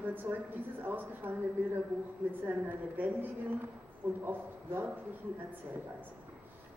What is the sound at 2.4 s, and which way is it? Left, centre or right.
A woman's voice, right.